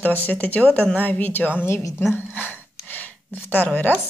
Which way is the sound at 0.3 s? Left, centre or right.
Left.